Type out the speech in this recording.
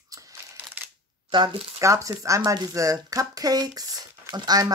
Da gab es jetzt einmal diese Cupcakes und einmal